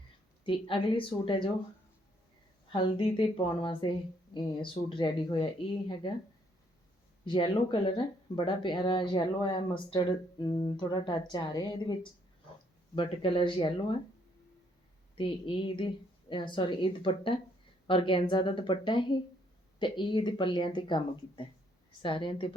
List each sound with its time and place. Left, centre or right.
0.4 s speech: centre
2.7 s speech: centre
7.3 s speech: centre
13.0 s speech: centre
15.2 s speech: centre